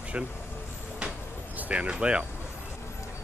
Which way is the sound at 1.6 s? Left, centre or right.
Right.